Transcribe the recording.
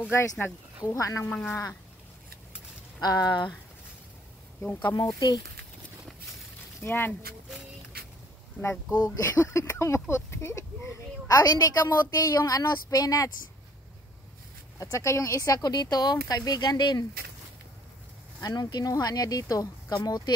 Guys, nagkuha ng mga yung kamote. Yan. Nagkugi kamote. Ah, hindi kamote, yung ano, spinach. At saka yung isa ko dito, oh, kaibigan din. Anong kinuha niya dito? Kamote.